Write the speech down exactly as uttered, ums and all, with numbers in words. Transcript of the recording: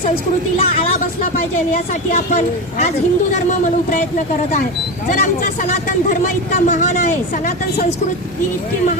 संस्कृतीला आळा बसला पाहिजे यासाठी आपण आज हिंदू धर्म म्हणून प्रयत्न करत आहे. जर आमचा सनातन धर्म इतका महान आहे, सनातन संस्कृती इतकी महान.